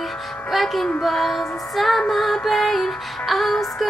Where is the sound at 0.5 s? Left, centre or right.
Centre.